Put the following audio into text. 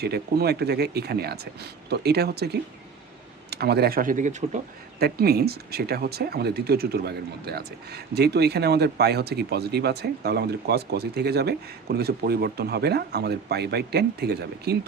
সেটা কোনো একটা জায়গায় এখানে আছে। তো এটা হচ্ছে কি আমাদের 180 থেকে ছোট, that means সেটা হচ্ছে আমাদের দ্বিতীয় চতুর্ভাগের মধ্যে আছে। যেহেতু এখানে আমাদের পাই হচ্ছে কি পজিটিভ আছে, তাহলে আমাদের কস কসই থেকে যাবে, কোনো কিছু পরিবর্তন হবে না, আমাদের পাই বাই 10 থেকে যাবে। কিন্তু